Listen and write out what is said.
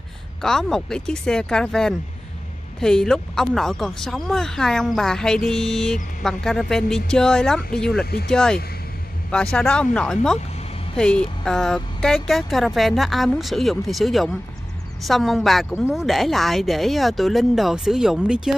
Có một cái chiếc xe caravan. Thì lúc ông nội còn sống á, hai ông bà hay đi bằng caravan đi chơi lắm, đi du lịch đi chơi. Và sau đó ông nội mất thì cái caravan đó ai muốn sử dụng thì sử dụng. Xong ông bà cũng muốn để lại để tụi Linh đồ sử dụng đi chơi.